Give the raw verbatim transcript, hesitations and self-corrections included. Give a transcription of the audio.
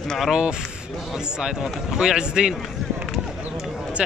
معروف على الصعيد الوطني. خويا عز الدين.